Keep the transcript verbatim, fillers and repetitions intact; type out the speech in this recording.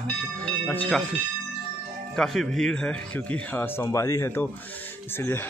आज काफ़ी काफ़ी भीड़ है क्योंकि सोमवारी है तो इसलिए।